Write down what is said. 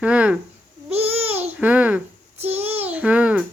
B. C.